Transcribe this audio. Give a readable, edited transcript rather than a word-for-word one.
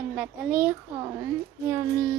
แบตเตอรี่ของ Realme.